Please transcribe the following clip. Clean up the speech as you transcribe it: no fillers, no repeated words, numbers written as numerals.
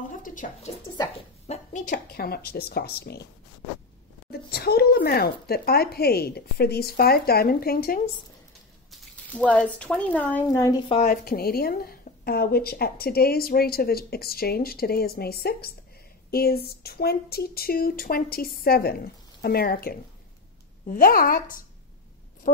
I'll have to check just a second. Let me check how much this cost me. The total amount that I paid for these 5 diamond paintings was $29.95 Canadian, which at today's rate of exchange, today is May 6th, is $22.27 American. That, for